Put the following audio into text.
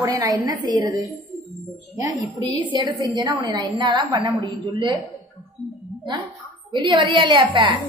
உன்னை நான் என்ன செய்யறது? ஏன் இப்படி சேட்டை செஞ்சேன்னா உன்னை நான் என்னதான் பண்ண முடியும் சொல்லு? வெளியே வரியா இல்லையா? இப்ப?